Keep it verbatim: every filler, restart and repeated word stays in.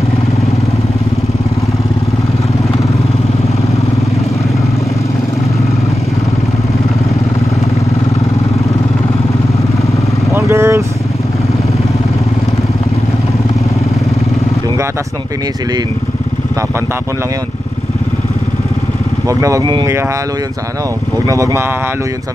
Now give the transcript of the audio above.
Come on, girls. Yung gatas ng penicillin, tapan-tapon lang yon. Wag na wag mong ihahalo yon sa ano, wag na wag mahahalo yon sa